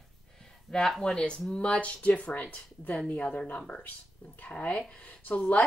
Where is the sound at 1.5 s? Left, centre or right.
Left.